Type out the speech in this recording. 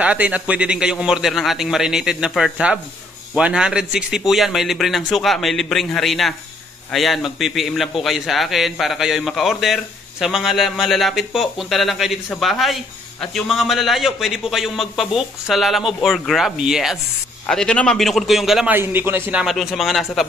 Atin at pwede din kayong umorder ng ating marinated na per tub. 160 po yan, may libre ng suka, may libreng harina. Ayan, mag-PPM lang po kayo sa akin para kayo ay maka-order. Sa mga malalapit po, punta na lang kayo dito sa bahay. At yung mga malalayo, pwede po kayong magpabook sa Lalamove or Grab, yes! At ito naman, binukod ko yung galamay, hindi ko na sinama doon sa mga nasa tab.